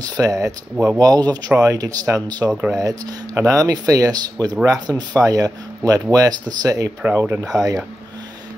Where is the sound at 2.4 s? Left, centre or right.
Right.